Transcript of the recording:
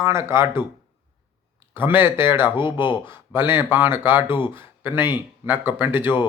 પાણ કાઢું. ગમે તેડા હુબો ભલે પાણ કાઢું, પનઈ નક પિંડજો.